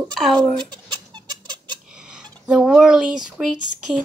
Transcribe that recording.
Hour. The world is rich kid.